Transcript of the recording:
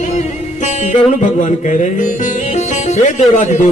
गरुड़ भगवान कह रहे हैं, हे देवाधिदेव।